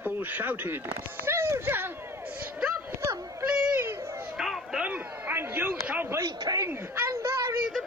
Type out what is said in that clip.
People shouted, Soldier, stop them, please! Stop them, and you shall be king! And marry the